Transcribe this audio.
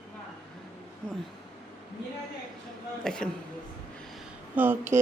দেখেন, ওকে।